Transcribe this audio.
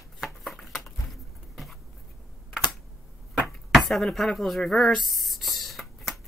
Seven of Pentacles reversed.